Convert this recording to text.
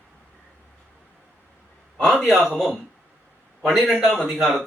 ஆதியாகமம் 12ஆம் அதிகாரத்தில்.